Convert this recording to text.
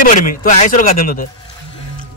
ପଡ଼ିମି, ତୁ ଆଇଁଷର ଗାଧେଇମି ତୋତେ।